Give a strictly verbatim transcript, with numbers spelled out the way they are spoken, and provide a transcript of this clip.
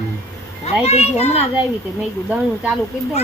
Light હજુ હમણાં જ આવી તે મેં કીધું દળનું ચાલુ કરી દઉં.